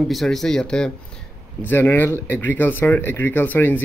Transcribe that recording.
বিচাৰিছে ইয়াতে general, agriculture, agriculture.